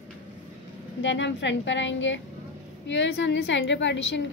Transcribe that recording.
Then हम front पर आएंगे। व्यूअर्स, हमने सेंटर पार्टीशन।